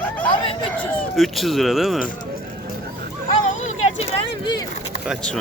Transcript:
Abi 300. 300 lira değil mi? Ama bu gerçek benim değil. Kaçma.